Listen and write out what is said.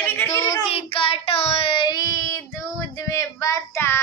दूध की कटोरी दूध में बता।